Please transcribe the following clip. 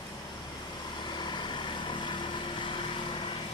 (no speech)